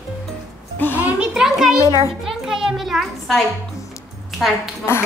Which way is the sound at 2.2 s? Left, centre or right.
Centre.